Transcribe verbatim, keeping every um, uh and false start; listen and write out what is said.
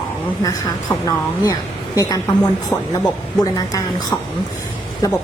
องนะคะของน้องเนี่ยในการประมวลผลระบบบูรณาการของ ระบบ